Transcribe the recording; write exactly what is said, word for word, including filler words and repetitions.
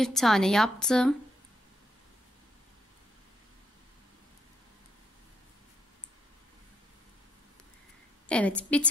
Bir tane yaptım. Evet, bir